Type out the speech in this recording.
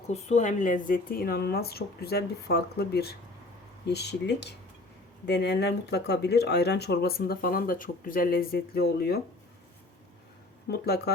Kokusu hem lezzeti inanılmaz, çok güzel bir farklı bir yeşillik. Deneyenler mutlaka bilir. Ayran çorbasında falan da çok güzel lezzetli oluyor. Mutlaka.